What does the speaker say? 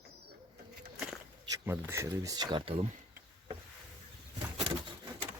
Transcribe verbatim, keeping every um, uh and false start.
Çıkmadı dışarı, biz çıkartalım.